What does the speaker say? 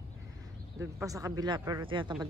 Doon pa sa kabila, pero tinatamad.